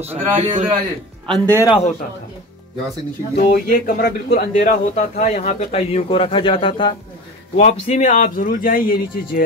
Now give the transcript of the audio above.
अंधेरा होता था। यहाँ से नीचे। तो ये कमरा बिल्कुल अंधेरा होता था, यहाँ पे कैदियों को रखा जाता था। वापसी में आप जरूर जाएं, ये नीचे जेल।